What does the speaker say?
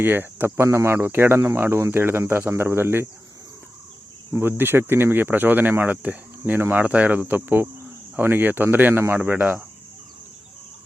ತಪ್ಪನ್ನು ಮಾಡು, ಕೇಡನ್ನು ಮಾಡು ಅಂತ ಹೇಳಿದಂಥ ಸಂದರ್ಭದಲ್ಲಿ ಬುದ್ಧಿಶಕ್ತಿ ನಿಮಗೆ ಪ್ರಚೋದನೆ ಮಾಡುತ್ತೆ, ನೀನು ಮಾಡ್ತಾ ಇರೋದು ತಪ್ಪು, ಅವನಿಗೆ ತೊಂದರೆಯನ್ನು ಮಾಡಬೇಡ.